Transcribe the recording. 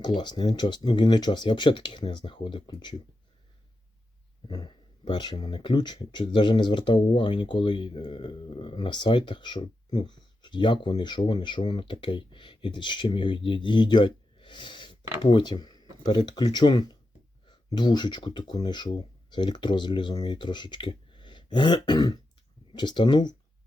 Класний, не часто. Ну, він не часто. Я взагалі таких не знаходив ключів. Перший у мене ключ. Чи навіть не звертав уваги ніколи на сайтах, що, ну, як вони, що воно таке, і з чим його їдять. Потім перед ключом двушечку таку знайшов. З електрозалізом я її трошечки чистанув.